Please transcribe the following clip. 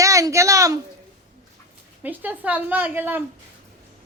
গেলাম মিস্টার সালমা, গেলাম।